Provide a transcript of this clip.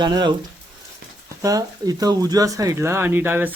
जाणार आहोत. आता इथं उजव्या साईडला आणि डाव्या.